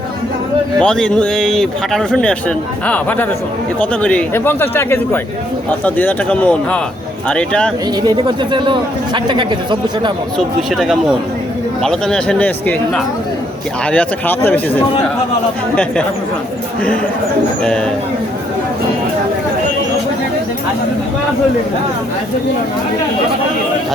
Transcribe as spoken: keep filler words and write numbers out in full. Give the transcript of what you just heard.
বাবাজি, এই ফাটা রসুন নিয়ে আসছেন? হ্যাঁ, ফাটা রসুন। এ কত করে? এ পঞ্চাশ টাকা কেজি কয়। অর্থাৎ দুই হাজার টাকা মন। হ্যাঁ। আর এটা? এটা করতেছে হলো ষাট টাকা কেজি, চব্বিশশো টাকা মন। চব্বিশশো টাকা মন। ভালো তো নিয়ে আসেন না আজকে? না। কি আগে আছে খারাপ না বেশি? হ্যাঁ।